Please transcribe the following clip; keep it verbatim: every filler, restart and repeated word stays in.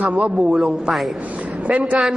คำว่าบูลงไป เป็นการ